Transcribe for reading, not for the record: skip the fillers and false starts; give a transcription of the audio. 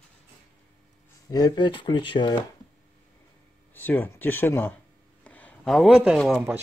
И опять включаю. Все, тишина. А в этой лампочке